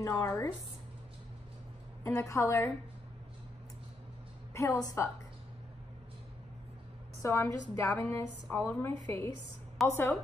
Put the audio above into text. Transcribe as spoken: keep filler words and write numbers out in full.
NARS in the color Pale as Fuck. So I'm just dabbing this all over my face. Also,